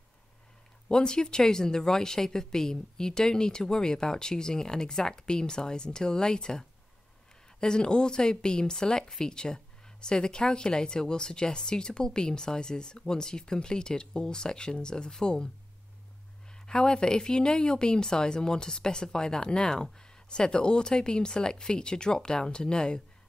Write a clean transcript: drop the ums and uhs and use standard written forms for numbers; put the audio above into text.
Once you've chosen the right shape of beam, you don't need to worry about choosing an exact beam size until later. There's an Auto Beam Select feature, so the calculator will suggest suitable beam sizes once you've completed all sections of the form. However, if you know your beam size and want to specify that now, set the Auto Beam Select feature drop-down to No,